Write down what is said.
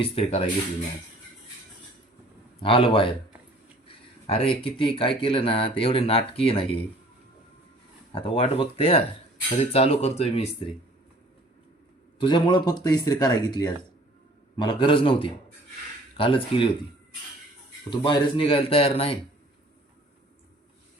इस्त्री करायला घेतली मी आज. आलं बाहेर. अरे किती काय केलं ना ते एवढे नाटकी आहे ना हे. आता वाट बघते या, कधी चालू करतोय मी इस्त्री. तुझ्यामुळं फक्त इस्त्री करायला घेतली आज. मला गरज नव्हती, कालच केली होती. पण तू बाहेरच निघायला तयार नाही.